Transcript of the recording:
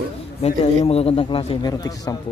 20 yung magagandang klase, meron tig sa 10.